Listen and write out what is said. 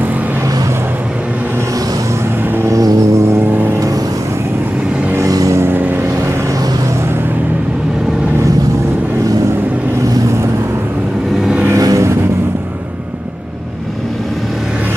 (no speech)